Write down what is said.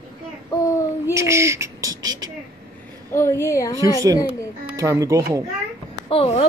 Oh yeah. Oh yeah. Houston, time to go home. Oh.